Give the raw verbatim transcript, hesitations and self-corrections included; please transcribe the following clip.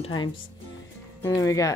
Sometimes. And then we got